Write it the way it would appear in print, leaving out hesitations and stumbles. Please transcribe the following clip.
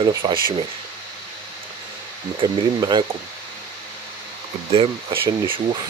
نفسه على الشمال. مكملين معاكم قدام عشان نشوف.